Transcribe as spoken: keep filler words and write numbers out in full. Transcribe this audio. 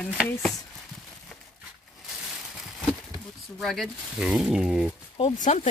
Case. Looks rugged. Ooh. Hold something.